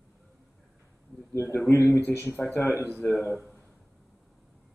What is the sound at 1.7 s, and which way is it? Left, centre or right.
Speech, left.